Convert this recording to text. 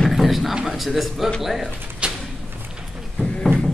There's not much of this book left.